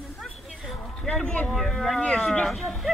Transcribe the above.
Ja nie wiem, ja nie znam.